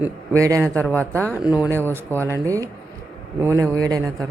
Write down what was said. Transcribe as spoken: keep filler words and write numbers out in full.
వేడైన తర్వాత నూనె పోసుకోవాలండి. నూనె వేడైన తర్వాత.